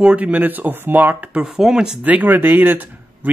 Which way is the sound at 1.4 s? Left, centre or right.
Centre.